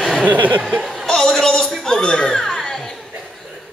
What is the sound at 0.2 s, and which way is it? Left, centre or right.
Speech, right.